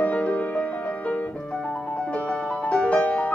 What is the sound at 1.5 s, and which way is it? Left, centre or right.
Music, centre.